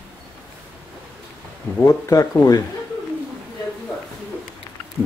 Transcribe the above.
Вот такой.